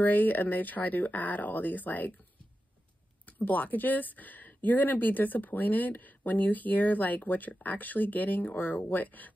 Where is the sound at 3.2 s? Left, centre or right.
Left.